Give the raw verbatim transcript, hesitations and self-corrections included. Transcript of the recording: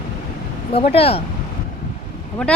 বাবাটা। বাবাটা।